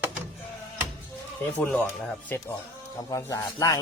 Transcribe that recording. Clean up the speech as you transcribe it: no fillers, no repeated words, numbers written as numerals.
เทฝุ่นออกนะครับเซ็ตออกทำความสะอาดล้าง